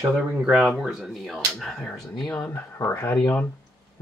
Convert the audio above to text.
Other we can grab, where's a neon? There's a neon, or a Hadion.